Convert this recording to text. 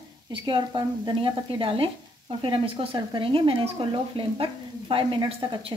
इसके ऊपर धनिया पत्ती डालें और फिर हम इसको सर्व करेंगे। मैंने इसको लो फ्लेम पर 5 मिनट्स तक अच्छे।